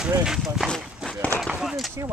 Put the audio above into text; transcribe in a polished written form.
Yeah, he's like this. Yeah. I couldn't understand.